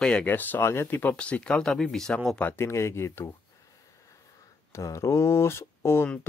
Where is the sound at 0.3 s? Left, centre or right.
Left.